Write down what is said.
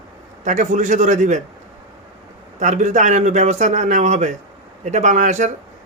তাকে পুলিশে ধরে দিবেন, তার বিরুদ্ধে আইনানুগ ব্যবস্থা নেওয়া হবে। এটা বাংলাদেশের।